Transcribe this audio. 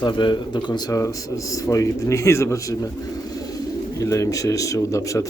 Zostawię do końca swoich dni i zobaczymy, ile im się jeszcze uda przetrwać.